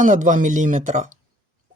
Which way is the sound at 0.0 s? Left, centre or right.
Right.